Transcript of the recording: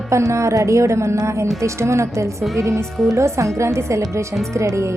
అన్నా రెడీ అవ్వడం అన్నా ఎంత ఇష్టమో నాకు తెలుసు. ఇది మీ స్కూల్లో సంక్రాంతి సెలబ్రేషన్స్కి రెడీ.